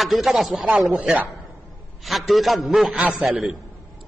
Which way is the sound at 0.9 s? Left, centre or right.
Centre.